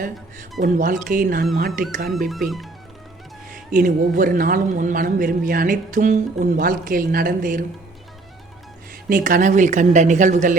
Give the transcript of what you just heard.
உன் வாழ்க்கையை நான் மாற்றி காண்பிப்பேன். இனி ஒவ்வொரு நாளும் உன் மனம் விரும்பிய அனைத்தும் உன் வாழ்க்கையில் நடந்தேறும். நீ கனவில் கண்ட நிகழ்வுகள்.